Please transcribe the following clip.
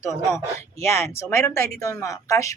No? Yan. So, mayroon tayo dito mga cash.